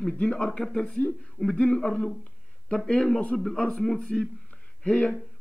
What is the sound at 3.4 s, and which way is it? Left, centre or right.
Speech, centre.